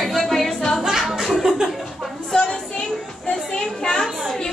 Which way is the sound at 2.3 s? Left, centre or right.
Left.